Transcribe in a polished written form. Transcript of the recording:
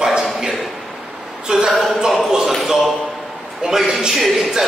块晶片。所以在封装过程中，我们已经确定在。